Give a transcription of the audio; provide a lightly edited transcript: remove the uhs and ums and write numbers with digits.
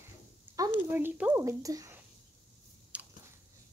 I'm really bored.